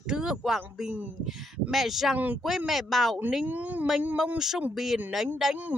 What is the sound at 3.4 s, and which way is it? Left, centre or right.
Speech, right.